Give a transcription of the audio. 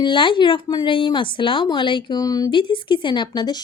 বিসমিল্লাহির রহমানির রহিম। আসসালামু আলাইকুম। বিথিস কিচেনে আপনাদের।